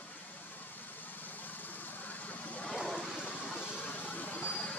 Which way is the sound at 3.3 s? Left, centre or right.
Left.